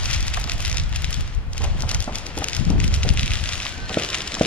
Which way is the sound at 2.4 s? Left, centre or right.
Left.